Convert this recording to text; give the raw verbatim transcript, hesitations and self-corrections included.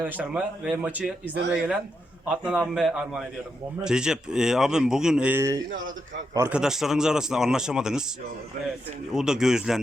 Arkadaşlarıma ve maçı izlemeye gelen Adnan abime armağan ediyorum. Recep e, abim bugün e, arkadaşlarınız arasında anlaşamadınız. Evet. O da gözlendi.